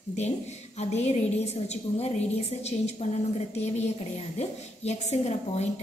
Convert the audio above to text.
தென் அதே ரேடியஸை வச்சுக்கோங்க. ரேடியஸை சேஞ்ச் பண்ணணுங்கிற தேவையே கிடையாது. எக்ஸுங்கிற பாயிண்ட்.